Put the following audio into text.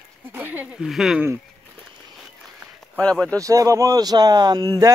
Bueno, pues entonces vamos a andar.